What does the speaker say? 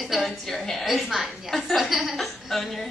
So it's your hair. It's mine, yes. Own your